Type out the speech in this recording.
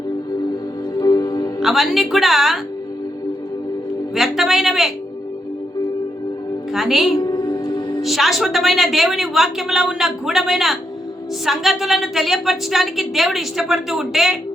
అవన్నీ కూడా వ్యర్థమైనవే. కానీ శాశ్వతమైన దేవుని వాక్యంలో ఉన్న గూఢమైన సంగతులను తెలియపరచడానికి దేవుడు ఇష్టపడుతూ ఉంటే,